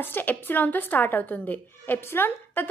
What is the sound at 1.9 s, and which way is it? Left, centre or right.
Speech, left.